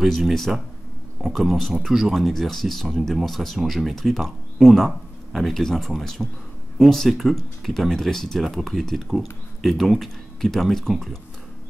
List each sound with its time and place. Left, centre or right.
0.0 s speech: centre